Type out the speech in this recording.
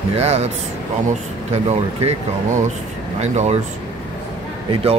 Yeah, that's almost $10 cake, almost. $9. $8.